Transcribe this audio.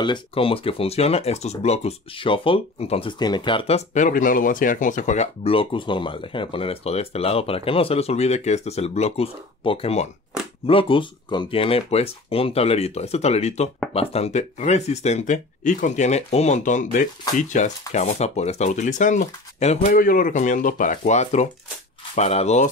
Cómo es que funciona. Esto es Blokus Shuffle, entonces tiene cartas, pero primero les voy a enseñar cómo se juega Blokus normal. Déjenme poner esto de este lado para que no se les olvide que este es el Blokus Pokémon. Blokus contiene pues un tablerito. Este tablerito bastante resistente y contiene un montón de fichas que vamos a poder estar utilizando. El juego yo lo recomiendo para 4, para 2.